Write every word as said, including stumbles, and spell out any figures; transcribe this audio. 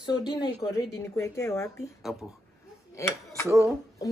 So dinner iko ready, nikuwekee wapi? Hapo. Eh. So.